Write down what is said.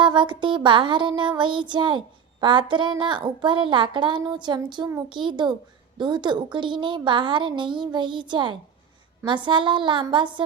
વખતે બહાર ન વહી જાય. પાત્રના ઉપર લાકડાનું ચમચું મૂકી દો, દૂધ ઉકળીને બહાર નહીં વહી જાય. મસાલા લાંબા.